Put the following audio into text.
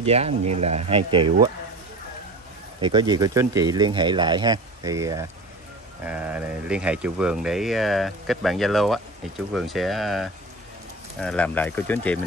Giá như là 2 triệu á. Thì có gì cô chú anh chị liên hệ lại ha. Thì liên hệ chủ vườn để kết bạn Zalo á, thì chủ vườn sẽ làm lại cô chú anh chị mình.